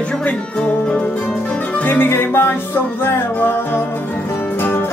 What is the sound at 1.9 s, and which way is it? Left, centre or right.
Music, left.